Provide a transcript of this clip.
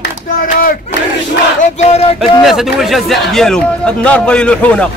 هاد الناس هذا هو الجزاء ديالهم، هاد النهار بغاو يلوحونا.